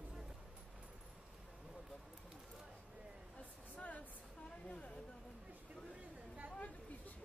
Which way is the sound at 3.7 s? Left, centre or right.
Left.